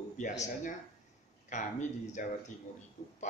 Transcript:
Biasanya kami di Jawa Timur itu.